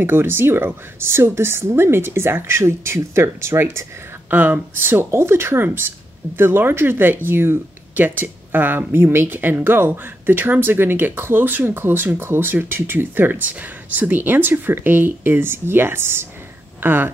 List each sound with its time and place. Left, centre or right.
0.0 s speech: right
4.3 s speech: right